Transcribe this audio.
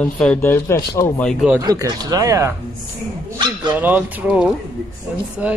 Further back. Oh my God, look at Raya. She's gone all through inside.